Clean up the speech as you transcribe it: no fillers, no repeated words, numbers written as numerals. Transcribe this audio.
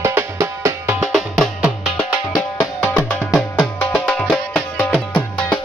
(no speech)